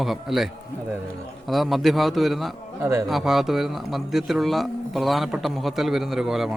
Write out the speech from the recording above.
മുഖം അല്ലേ? അതെ അതെ അതെ. അത് മധ്യഭാഗത്ത് വരുന്ന, ആ ഭാഗത്ത് വരുന്ന മധ്യത്തിലുള്ള പ്രധാനപ്പെട്ട മുഖത്തിൽ വരുന്നൊരു കോലമാണ്.